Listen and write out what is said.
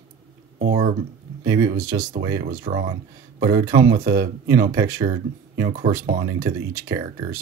Or maybe it was just the way it was drawn. But it would come with a, you know, picture, you know, corresponding to each character.